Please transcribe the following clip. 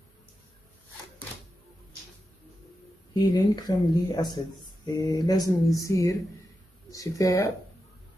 Healing family assets، لازم يصير شفاء.